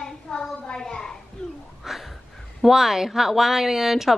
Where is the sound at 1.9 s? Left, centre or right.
Centre.